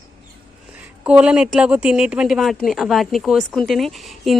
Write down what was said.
కోళ్ళను ఎట్లాగో తినేటువంటి వాటిని కోసుకుంటేనే.